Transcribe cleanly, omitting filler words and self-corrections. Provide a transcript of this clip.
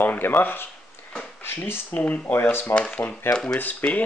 Gemacht. Schließt nun euer Smartphone per USB.